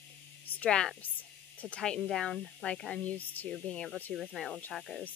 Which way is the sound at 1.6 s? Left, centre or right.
Centre.